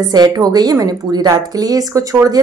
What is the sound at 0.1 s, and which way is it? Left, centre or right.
A woman's voice, right.